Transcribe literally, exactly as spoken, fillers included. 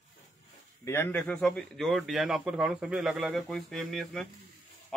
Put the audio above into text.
Design देख सकते हो, सब जो डिजाइन आपको दिखा रहा हूँ सभी अलग अलग है, कोई सेम नहीं है इसमें।